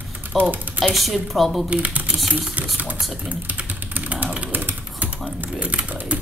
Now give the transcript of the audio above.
Oh, I should probably just use this 1 second. Malloc 100 bytes.